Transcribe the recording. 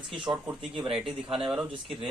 इसकी शॉर्ट कुर्ती की वैरायटी दिखाने वाला हूँ जिसकी रेंज।